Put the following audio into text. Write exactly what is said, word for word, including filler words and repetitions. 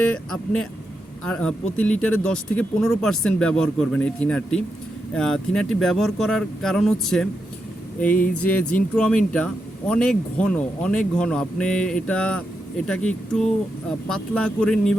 আপনি প্রতি লিটারে দশ থেকে পনেরো পার্সেন্ট ব্যবহার করবেন এই থিনারটি। থিনারটি ব্যবহার করার কারণ হচ্ছে এই যে জিনক্রোয়ামিনটা অনেক ঘন, অনেক ঘন। আপনি এটা এটাকে একটু পাতলা করে নিবা।